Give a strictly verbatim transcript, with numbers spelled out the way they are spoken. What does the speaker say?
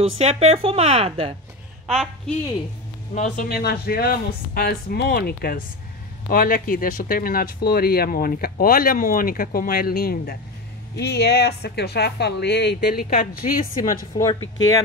Se é perfumada. Aqui nós homenageamos as Mônicas. Olha aqui, deixa eu terminar de florir a Mônica. Olha a Mônica como é linda. E essa que eu já falei, delicadíssima, de flor pequena.